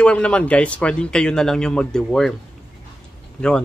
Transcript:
Deworm naman guys, pwedeng kayo na lang yung mag-deworm. Yun.